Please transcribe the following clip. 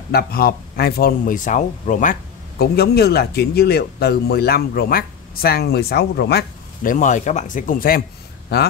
Đập hộp iPhone 16 Pro Max, cũng giống như là chuyển dữ liệu từ 15 Pro Max sang 16 Pro Max, để mời các bạn sẽ cùng xem. Đó.